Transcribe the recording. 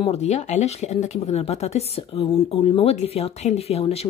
مرضية. علاش؟ لأن كما قلنا البطاطس والمواد اللي فيها، الطحين اللي فيها والنشا.